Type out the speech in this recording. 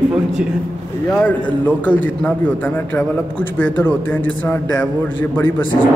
पहुँचे। यार लोकल जितना भी होता है ना ट्रैवल, अब कुछ बेहतर होते हैं, जिस तरह डेवोर ये बड़ी बसेस।